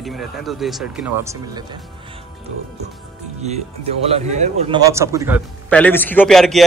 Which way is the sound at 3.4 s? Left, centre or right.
Centre.